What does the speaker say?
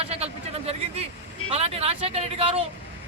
కల్పించడం జరిగింది. అలాంటి రాజశేఖర రెడ్డి గారు.